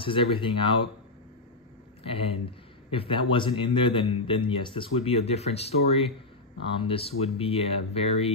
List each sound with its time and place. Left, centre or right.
0.0 s a man's voice: centre
2.0 s a man's voice: left